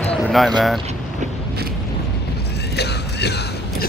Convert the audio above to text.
Good night, man.